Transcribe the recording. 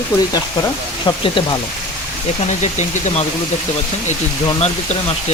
করে চাষ করা সবচেয়ে ভালো। এখানে যে ট্যাঙ্কিতে মাছগুলো দেখতে পাচ্ছেন, এটি ঝর্ণার ভিতরে মাছটি।